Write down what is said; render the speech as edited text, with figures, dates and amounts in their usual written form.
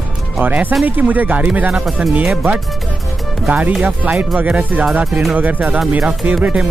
और ऐसा नहीं कि मुझे गाड़ी में जाना पसंद नहीं है, बट गाड़ी या फ्लाइट वगैरह से ज़्यादा, ट्रेन वगैरह से ज़्यादा मेरा फेवरेट है।